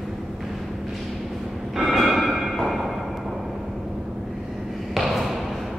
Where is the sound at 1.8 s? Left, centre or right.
Centre.